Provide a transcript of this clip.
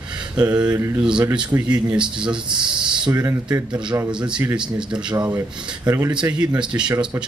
За людську гідність, за суверенітет держави, за цілісність держави. Революція гідності, що розпочалася.